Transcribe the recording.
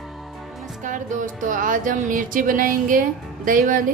नमस्कार दोस्तों, आज हम मिर्ची बनाएंगे दही वाली।